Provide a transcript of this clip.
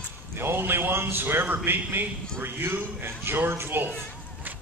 The only ones who ever beat me were you and George Wolfe.